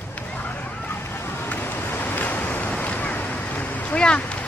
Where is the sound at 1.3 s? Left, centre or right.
Left.